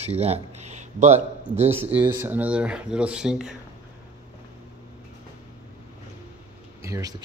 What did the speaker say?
See that. But this is another little sink. Here's the